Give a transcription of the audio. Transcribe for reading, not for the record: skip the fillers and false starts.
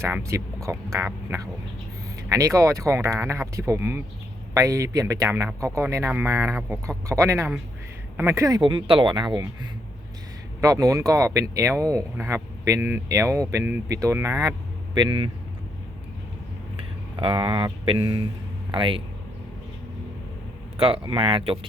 30 ของกราฟนะครับผม อันนี้ก็เจ้าของร้านนะครับที่ผมไปเปลี่ยนประจำนะครับเขาก็แนะนำมานะครับผมเขาก็แนะนำ น้ำมันเครื่องให้ผมตลอดนะครับผม รอบนู้นก็เป็น L นะครับ เป็น L เป็นปิโตรนาสเป็น อะไร ก็มาจบ